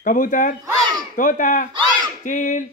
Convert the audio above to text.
कबूतर, तोता, चील।